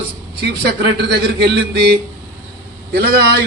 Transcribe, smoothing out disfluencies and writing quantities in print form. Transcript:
Chief secretary దగ్గరికి వెళ్ళింది. ఇలాగా.